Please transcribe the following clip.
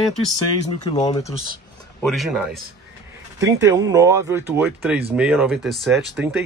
106 mil quilômetros originais. 31 988 36 97 33.